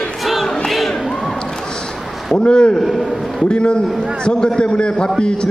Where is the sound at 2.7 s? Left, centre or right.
Centre.